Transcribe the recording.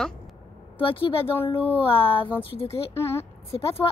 Toi qui vas dans l'eau à 28 degrés, c'est pas toi.